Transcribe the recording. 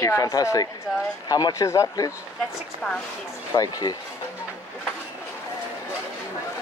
Fantastic. Enjoy. How much is that, please? That's £6, please. Thank you.